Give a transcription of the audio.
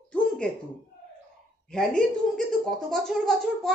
ধূমকেতু। হ্যালির ধূমকেতু কত বছর বছর পর?